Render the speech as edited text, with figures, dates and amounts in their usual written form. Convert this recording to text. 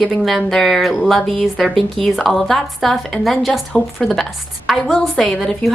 Giving them their loveys, their binkies, all of that stuff, and then just hope for the best. I will say that if you